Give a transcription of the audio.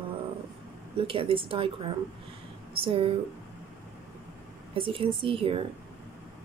Look at this diagram. So as you can see here,